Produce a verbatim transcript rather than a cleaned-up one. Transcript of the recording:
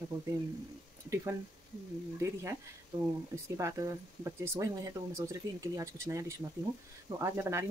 क्या बोलते हैं, टिफ़िन दे दी है। तो इसके बाद बच्चे सोए हुए हैं, तो मैं सोच रही थी इनके लिए आज कुछ नया डिश बनाती हूँ। तो आज मैं बना रही हूँ।